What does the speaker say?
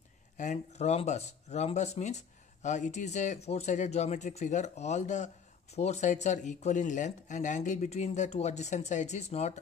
And rhombus. Rhombus means it is a four-sided geometric figure. All the four sides are equal in length and angle between the two adjacent sides is not